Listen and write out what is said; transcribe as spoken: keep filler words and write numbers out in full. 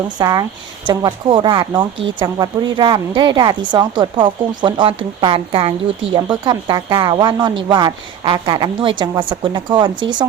งสาง จังหวัดโคราชหนองกีจังหวัดบุรีรัมย์เรดาร์ที่สองตรวจพอกลุ่มฝนอ่อนถึงปานกลางอยู่ที่อำเภอคำตากาว่านอนนิวาสอากาศอำนวยจังหวัดสกลนครศรีสง